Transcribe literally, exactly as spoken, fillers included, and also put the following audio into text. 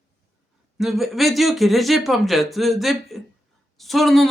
Ve, ve diyor ki Recep amca de, de, sorunun.